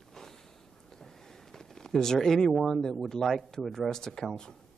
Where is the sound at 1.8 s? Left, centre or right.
Centre.